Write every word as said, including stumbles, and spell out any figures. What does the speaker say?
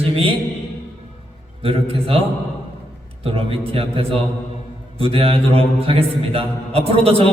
열심히 노력해서 또 러비티 앞에서 무대하도록 하겠습니다. 앞으로도 저.